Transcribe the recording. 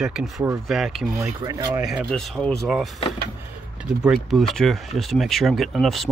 Checking for a vacuum leak. Right now I have this hose off to the brake booster just to make sure I'm getting enough smoke.